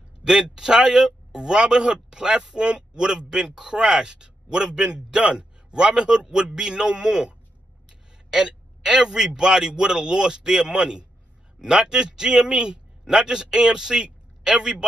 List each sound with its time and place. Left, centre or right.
0.2 s a man's voice: centre